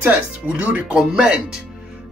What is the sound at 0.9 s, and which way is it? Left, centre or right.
Speech, centre.